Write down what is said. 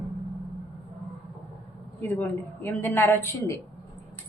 ఇదిగోండి 8.5 వచ్చింది.